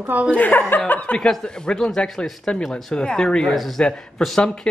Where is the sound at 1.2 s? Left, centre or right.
Centre.